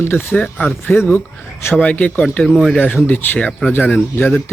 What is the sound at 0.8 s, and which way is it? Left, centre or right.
Speech, left.